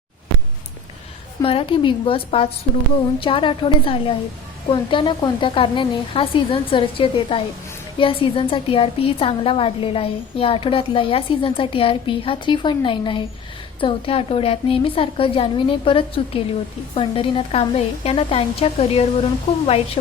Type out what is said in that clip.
Marathi big boss 5 सुरू होऊन 4 आठवडे झाले आहेत. कोणत्या ना कोणत्या कारणाने हा सीझन चर्चेत येत आहे. या सीझनचा TRP ही चांगला वाढलेला आहे. या आठवड्यातला या सीझनचा TRP हा 3.9 आहे. चौथ्या आठवड्यात नेहमीसारखं जान्हवीने परत चूक केली होती. पंढरीनाथ कांबळे यांना त्यांच्या करिअरवरून खूप वाईट.